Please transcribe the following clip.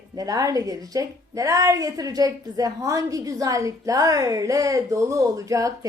Nelerle gelecek, neler getirecek bize, hangi güzelliklerle dolu olacak.